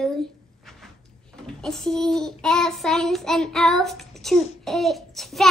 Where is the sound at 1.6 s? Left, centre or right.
Centre.